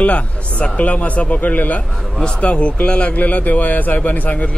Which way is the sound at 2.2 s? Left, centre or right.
Left.